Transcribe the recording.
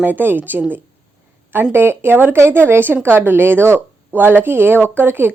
అయితే ఇచ్చింది. అంటే ఎవరికైతే రేషన్ కార్డు లేదో వాళ్ళకి ఏ ఒక్కరికి.